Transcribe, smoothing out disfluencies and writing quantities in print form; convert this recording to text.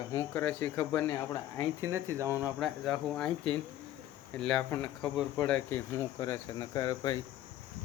શું કરે છે ખબર નહીં. આપણે અહીંથી નથી જવાનું, આપણે જાહું અહીંથી, એટલે આપણને ખબર પડે કે શું કરે છે. નકર ભાઈ.